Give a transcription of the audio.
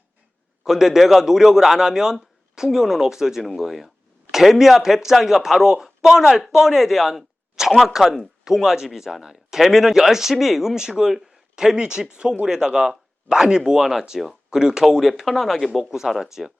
그런데 내가 노력을 안 하면 풍요는 없어지는 거예요. 개미와 뱁장이가 바로 뻔할 뻔에 대한 정확한 동화집이잖아요. 개미는 열심히 음식을 개미집 소굴에다가 많이 모아놨지요. 그리고 겨울에 편안하게 먹고 살았지요.